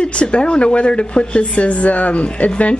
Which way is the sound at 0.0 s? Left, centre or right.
Left.